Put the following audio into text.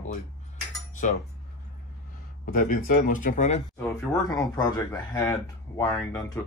I believe. So with that being said, let's jump right in. So if you're working on a project that had wiring done to it